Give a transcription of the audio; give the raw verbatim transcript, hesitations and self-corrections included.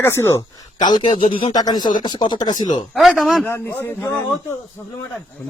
টাকা ছিল কালকে যে দুজন টাকা নিছে ওদের কাছে কত টাকা ছিল? এই দামান।